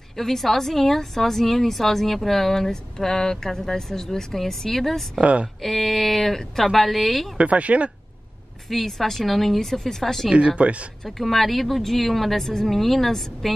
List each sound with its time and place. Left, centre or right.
0.2 s a woman's voice: centre
5.2 s speech: right
5.6 s speech: centre
7.3 s speech: right
8.6 s a woman's voice: centre
10.3 s speech: right
11.1 s speech: centre